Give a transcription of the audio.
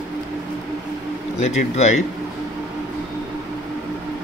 Let it dry.